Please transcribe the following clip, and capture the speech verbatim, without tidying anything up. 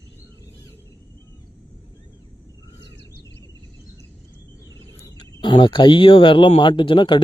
ஆனால் கையோ விரலோ மாட்டுச்சுன்னா கடி.